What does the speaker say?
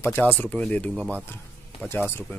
50 रुपये में दे दूंगा, मात्र 50 रुपये।